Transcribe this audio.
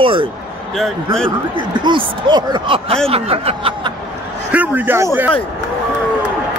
Derrick Henry. Who scored? Henry. Henry got that.